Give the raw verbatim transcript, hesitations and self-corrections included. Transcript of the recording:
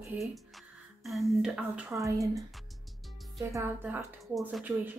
Okay, and I'll try and figure out that whole situation.